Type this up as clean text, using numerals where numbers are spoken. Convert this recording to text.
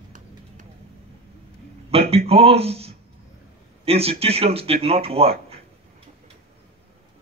But because institutions did not work,